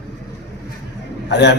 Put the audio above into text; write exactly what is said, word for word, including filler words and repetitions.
आणि आम्ही.